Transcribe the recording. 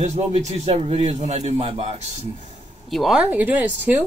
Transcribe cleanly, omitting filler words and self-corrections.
This will be two separate videos when I do my box. You are? You're doing it as two?